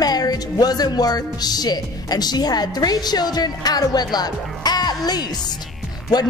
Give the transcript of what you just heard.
Marriage wasn't worth shit, and she had 3 children out of wedlock, at least. What